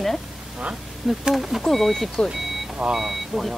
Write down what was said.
向こうがおじっぽい。ああ。